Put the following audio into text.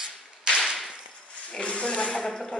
كل ما الحاجة بتطول.